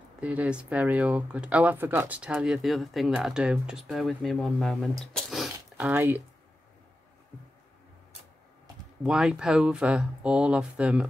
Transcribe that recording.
It is very awkward. Oh, I forgot to tell you the other thing that I do. Just bear with me one moment. I wipe over all of them.